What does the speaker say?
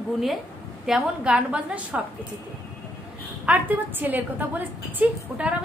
গুণে তেমন গান বাজনা সব কিছুতে। আর তোমার ছেলের কথা বলেছি, ওটা আর আমি।